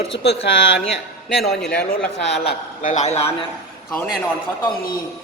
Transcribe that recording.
รถซุปเปอร์คาร์เนี่ยแน่นอนอยู่แล้วรถราคาหลักหลาย ๆ ล้านเนี่ยเขาแน่นอนเขาต้องมี